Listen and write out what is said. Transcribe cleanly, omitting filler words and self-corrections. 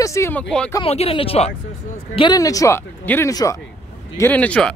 See him in court. Come on, get in the truck. Get in the truck. Get in the truck. Get in the truck.